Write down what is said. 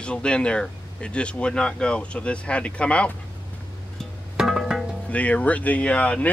In there, it just would not go, so this had to come out. The new